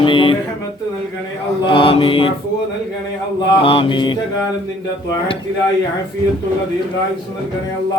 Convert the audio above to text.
റഹ്മത്ത് നൽകണേ അല്ലാഹ്. ആമീൻ. അഫ്വ നൽകണേ അല്ലാഹ്. ആമീൻ. ജീവിതകാലം നിന്റെ ത്വാഅത്തിലായി ആഫിയത്തുള്ള ദീർഘായുസ് നൽകണേ അല്ലാഹ്.